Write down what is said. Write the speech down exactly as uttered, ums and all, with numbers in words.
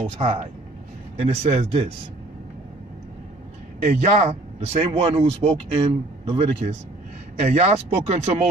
Most High. And it says this. And Yah, the same one who spoke in Leviticus, and Yah spoke unto Moses.